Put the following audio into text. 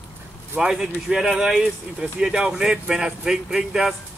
Ich weiß nicht, wie schwer das ist, interessiert ja auch nicht. Wenn er es bringt, bringt er's.